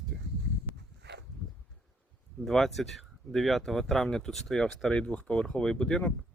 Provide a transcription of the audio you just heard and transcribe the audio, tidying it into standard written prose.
29 травня тут стояв старий двохповерховий будинок.